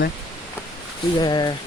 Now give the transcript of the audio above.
Chize.